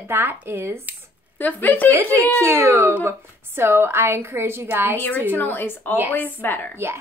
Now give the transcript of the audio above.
That is the fidget cube. So I encourage you guys The original is always better. Yes.